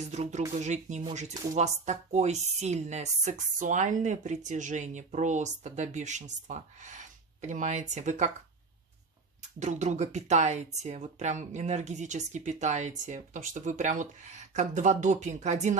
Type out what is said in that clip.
Друг друга жить не можете. У вас такое сильное сексуальное притяжение, просто до бешенства. Понимаете, вы как друг друга питаете, вот прям энергетически питаете, потому что вы прям вот как два допинга. Один